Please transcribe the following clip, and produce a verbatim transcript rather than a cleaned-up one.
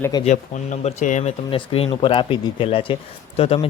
એટલે કે જે ફોન નંબર છે એ મેં તમને સ્ક્રીન ઉપર આપી દીધેલા છે, તો તમે.